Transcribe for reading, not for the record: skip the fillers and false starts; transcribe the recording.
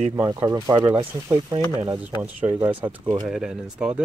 My carbon fiber license plate frame, and I just want to show you guys how to go ahead and install this.